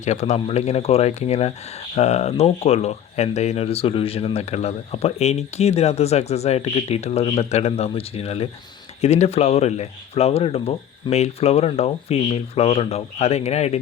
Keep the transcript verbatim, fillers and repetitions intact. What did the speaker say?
അപ്പോൾ നമ്മളിങ്ങനെ കുറേയൊക്കെ ഇങ്ങനെ നോക്കുമല്ലോ എന്താ ഇതിനൊരു സൊല്യൂഷൻ എന്നൊക്കെ ഉള്ളത്. അപ്പോൾ എനിക്ക് ഇതിനകത്ത് സക്സസ് ആയിട്ട് കിട്ടിയിട്ടുള്ള ഒരു മെത്തേഡ് എന്താണെന്ന് വെച്ച് കഴിഞ്ഞാൽ, ഇതിന്റെ ഫ്ലവർ ഇല്ലേ, ഫ്ലവർ ഇടുമ്പോൾ മെയിൽ ഫ്ലവർ ഉണ്ടാവും, ഫീമെയിൽ ഫ്ലവർ ഉണ്ടാവും. അതെങ്ങനെ ഐഡൻറ്റി